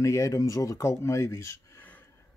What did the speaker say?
The Adams or the Colt Navies.